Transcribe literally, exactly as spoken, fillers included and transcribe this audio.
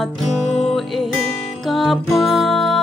Tho e ka pa.